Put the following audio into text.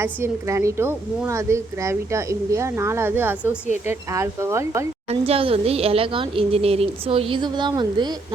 Asian Granito, மூணாவது கிராவிட்டா India, நாலாவது associated alcohol, அஞ்சாவது வந்து எலகான் இன்ஜினியரிங். ஸோ இதுதான் வந்து.